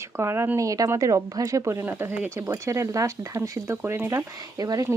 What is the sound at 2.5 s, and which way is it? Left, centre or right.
Speech, right.